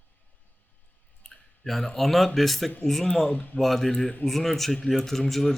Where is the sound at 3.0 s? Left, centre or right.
Centre.